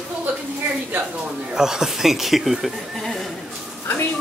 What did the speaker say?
Cool looking hair you got going there. Oh, thank you. I mean,